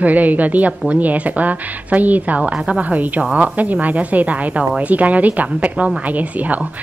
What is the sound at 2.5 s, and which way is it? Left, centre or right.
Speech, centre.